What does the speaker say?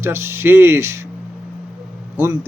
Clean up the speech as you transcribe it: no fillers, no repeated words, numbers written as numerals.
শেষ।